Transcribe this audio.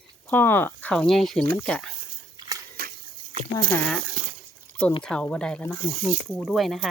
พอข้าวใหญ่ขึ้นมันกะมาหาต้นข้าวบ่ได้แล้วเนาะ มีปูด้วยนะคะ